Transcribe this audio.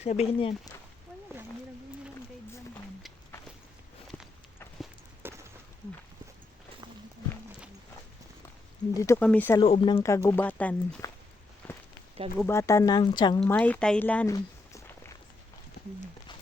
Sabihin yan. Wala lang, nilagay nilang guide lang yan. Dito kami sa loob ng kagubatan. Kagubatan ng Chiang Mai, Thailand.